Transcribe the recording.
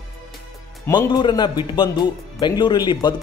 ಮಂಗಳೂರನ್ನ ಬಿಟ್ಟು ಬಂದು ಬೆಂಗಳೂರಲ್ಲಿ.